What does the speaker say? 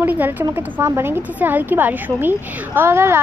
गरज चमक के तूफान बनेंगे जिससे हल्की बारिश होगी। और अगर।